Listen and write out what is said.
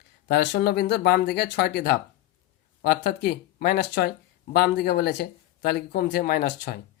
তাহলে শূন্য বিন্দুর বাম দিকে 6টি ধাপ, অর্থাৎ কি -6, বাম দিকে বলেছে, তাহলে কি কমছে -6।